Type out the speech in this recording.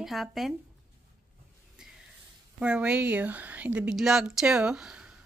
Happened? Where were you? In the big log too.